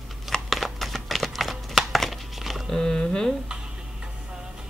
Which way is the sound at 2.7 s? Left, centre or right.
Centre.